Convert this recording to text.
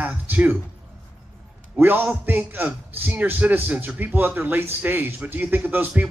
Too. We all think of senior citizens or people at their late stage, but do you think of those people?